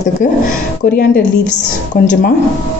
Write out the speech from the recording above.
Coriander leaves கொஞ்சமாக.